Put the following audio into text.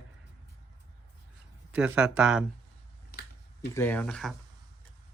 เจอซาตาน อีกแล้วนะครับ